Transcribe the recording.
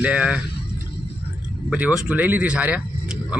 એટલે બધી વસ્તુ લઈ લીધી સારે.